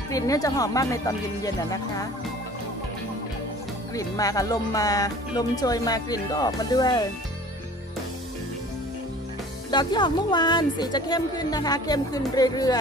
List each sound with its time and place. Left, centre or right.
0.1 s speech: centre
3.9 s speech: centre
9.7 s speech: centre